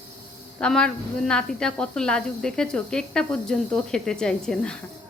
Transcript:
তো আমার নাতিটা কত লাজুক দেখেছো, কেকটা পর্যন্ত খেতে চাইছে না।